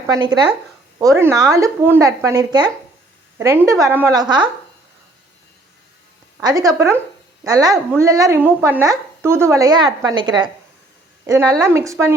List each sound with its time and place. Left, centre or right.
0.1 s speech: centre
6.4 s a woman's voice: centre